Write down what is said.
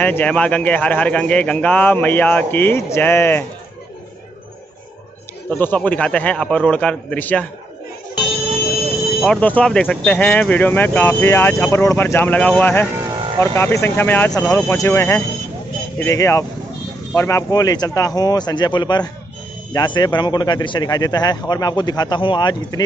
जय माँ गंगे, हर हर गंगे, गंगा मैया की जय। तो दोस्तों आपको दिखाते हैं अपर रोड का दृश्य। और दोस्तों आप देख सकते हैं वीडियो में काफ़ी आज अपर रोड पर जाम लगा हुआ है और काफ़ी संख्या में आज श्रद्धालु पहुँचे हुए हैं। ये देखिए आप। और मैं आपको ले चलता हूँ संजय पुल पर, जहाँ से ब्रह्मकुंड का दृश्य दिखाई देता है। और मैं आपको दिखाता हूँ आज इतनी।